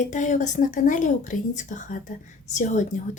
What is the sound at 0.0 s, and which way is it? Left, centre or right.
A woman's voice, left.